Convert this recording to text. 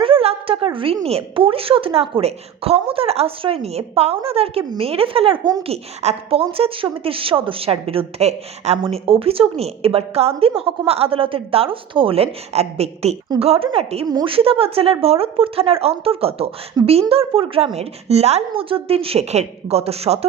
15 লাখ টাকার ঋণ নিয়ে পরিশোধ না করে ক্ষমতার আশ্রয় নিয়ে পাওনাদারকে মেরে ফেলার হুমকি এক পঞ্চায়েত সমিতির সদস্যের বিরুদ্ধে। এমনই অভিযোগ নিয়ে এবার কান্দি মহকুমা আদালতের দ্বারস্থ হলেন এক ব্যক্তি। ঘটনাটি মুর্শিদাবাদ জেলার ভরতপুর থানার অন্তর্গত বিন্দরপুর গ্রামের লাল মুজুদ্দিন শেখের। গত 17